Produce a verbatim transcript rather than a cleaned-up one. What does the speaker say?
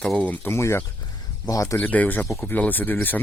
Металолом, тому як багато людей вже покуплялося, дивлюся.